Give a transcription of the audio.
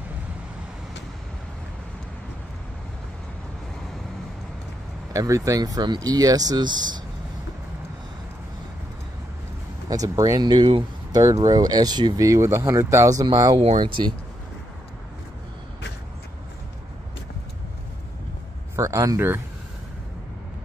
Everything from ES's. That's a brand new third row SUV with a 100,000 mile warranty for under